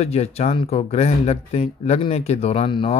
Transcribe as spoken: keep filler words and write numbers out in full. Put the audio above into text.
या चांद को ग्रहण लगते लगने के दौरान।